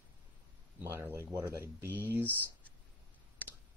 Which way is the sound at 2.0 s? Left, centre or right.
Right.